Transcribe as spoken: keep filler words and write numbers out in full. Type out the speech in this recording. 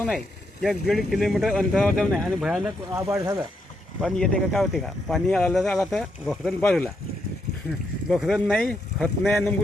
नाही, एक दीड किलोमीटर अंतरावर जाऊन आहे आणि भयानक आभाळ झालं. पाणी येते का काय होते का? पाणी आलं तर आला तर वखरण बाजूला, वखरण नाही, खत नाही आणि.